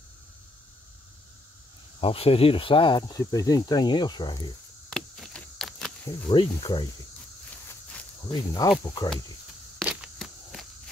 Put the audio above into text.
I'll set it aside and see if there's anything else right here. It's reading crazy. Reading awful crazy.